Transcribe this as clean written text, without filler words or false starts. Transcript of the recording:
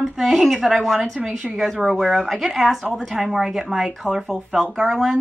Thing that I wanted to make sure you guys were aware of. I get asked all the time where I get my colorful felt garlands.